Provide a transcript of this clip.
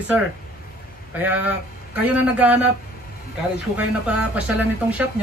Sir. Kaya kayo na naghahanap, encourage ko kayo na papasyalan itong shop niya.